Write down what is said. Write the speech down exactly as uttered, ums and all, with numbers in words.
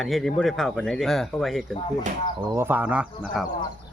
เฮ็ดนี่บ่ได้พาปานใดเด้ เออ เพราะว่าเฮ็ดกลางคืน โอ้ว่าฟาวเนาะนะครับ